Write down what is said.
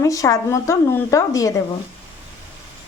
আমি স্বাদ মতো নুনটাও দিয়ে দেব।